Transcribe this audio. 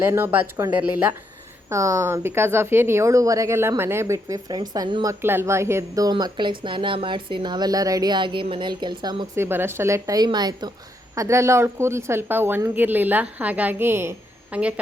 ತಲೆನೋ ಬಾಚ್ಕೊಂಡಿರಲಿಲ್ಲ. Because of ಏನು 7:30ಗೆಲ್ಲ ಮನೆ ಬಿಟ್ವಿ ಫ್ರೆಂಡ್ಸ್. ಸಣ್ಣ ಮಕ್ಕಳಲ್ವ, ಎದ್ದು ಮಕ್ಕಳಿಗೆ ಸ್ನಾನ ಮಾಡಿಸಿ ನಾವೆಲ್ಲ ರೆಡಿಯಾಗಿ ಮನೇಲಿ ಕೆಲಸ ಮುಗಿಸಿ ಬರೋಷ್ಟರಲ್ಲೇ ಟೈಮ್ ಆಯಿತು. ಅದರಲ್ಲೂ ಅವಳ ಕೂದಲು ಸ್ವಲ್ಪ ಒಣಗಿರಲಿಲ್ಲ, ಹಾಗಾಗಿ ಹಾಗೆ.